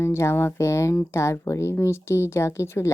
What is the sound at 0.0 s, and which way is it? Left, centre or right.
Speech, left.